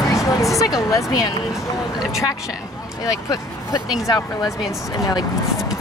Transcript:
This is like a lesbian attraction. They like put things out for lesbians and they're like.